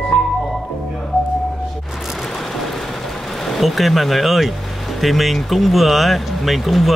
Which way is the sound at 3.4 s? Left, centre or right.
Centre.